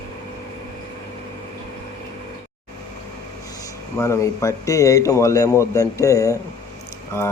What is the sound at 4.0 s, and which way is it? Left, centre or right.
A man's voice, centre.